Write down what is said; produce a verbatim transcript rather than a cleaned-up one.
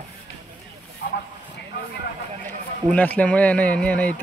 ऊन असल्यामुळे आहे ना यांनी आहे ना इथे.